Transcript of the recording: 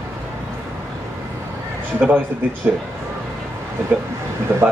Și întrebarea este de ce? Adică întrebarea